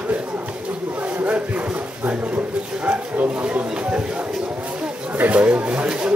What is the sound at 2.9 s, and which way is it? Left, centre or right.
Bow-wow, right.